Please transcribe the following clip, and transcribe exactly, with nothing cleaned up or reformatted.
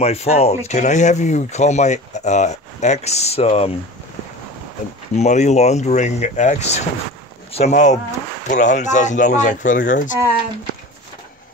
My fault. Can I have you call my uh, ex um, money laundering ex? Somehow put a hundred thousand dollars on credit cards? Um,